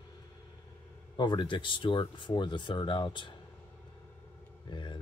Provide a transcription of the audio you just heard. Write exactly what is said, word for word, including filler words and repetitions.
Over to Dick Stewart for the third out. And